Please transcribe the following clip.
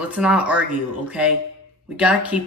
Let's not argue, okay? We gotta keep